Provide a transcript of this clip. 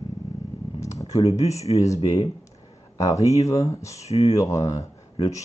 Que le bus USB arrive sur le